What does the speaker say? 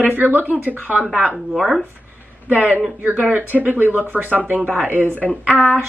But if you're looking to combat warmth, then you're gonna typically look for something that is an ash.